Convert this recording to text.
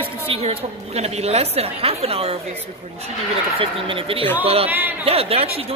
Guys can see here, it's probably going to be less than a half an hour of this recording. Should be like a 15-minute video, but yeah, they're actually doing.